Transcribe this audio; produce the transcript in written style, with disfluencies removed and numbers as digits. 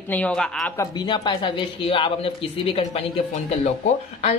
नहीं होगा। आपका बिना पैसा वेस्ट किए आप अपने किसी भी कंपनी के फोन के लॉक को।